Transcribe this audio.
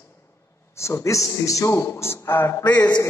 So these tissues are placed.